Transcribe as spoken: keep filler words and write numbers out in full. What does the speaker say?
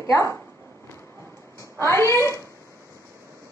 Aryan.